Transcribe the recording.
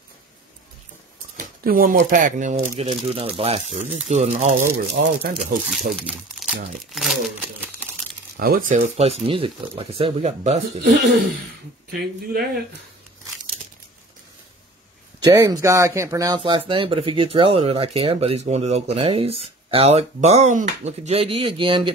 Do one more pack, and then we'll get into another blaster. We're just doing all over, all kinds of hokey pokey tonight. I would say let's play some music, but like I said, we got busted. Can't do that. James guy, I can't pronounce last name, but if he gets relevant, I can. But he's going to the Oakland A's. Alec Bohm. Look at JD again.